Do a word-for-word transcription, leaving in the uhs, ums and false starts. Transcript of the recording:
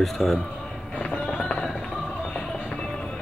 Time.